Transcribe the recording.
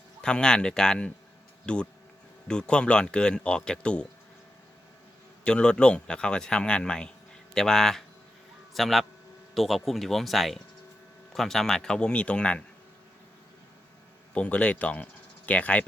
ทำงานโดยการดูดความร้อนเกินออกจากตู้ จนลดลงแล้วเขาก็จะทำงานใหม่ แต่ว่าสำหรับตัวควบคุมที่ผมใส่ ความสามารถเขาบ่มีตรงนั้น ผมก็เลยต้องแก้ไข